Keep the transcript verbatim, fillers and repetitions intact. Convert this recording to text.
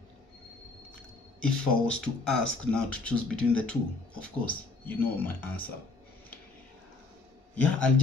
If I was to ask now to choose between the two, of course, you know my answer. Yeah, I'll.